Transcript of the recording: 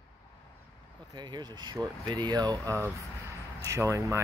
Okay, here's a short video of showing my